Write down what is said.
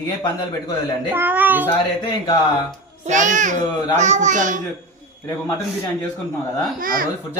ఏ పందాలు పెట్టుకోలేదండి. ఈసారి అయితే ఇంకా శారీస్ రాగి ఫుడ్ ఛాలెంజ్, రేపు మటన్ బిర్యానీ చేసుకుంటున్నాం కదా, ఆ రోజు ఫుడ్.